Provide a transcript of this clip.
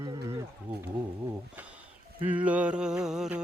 라라라.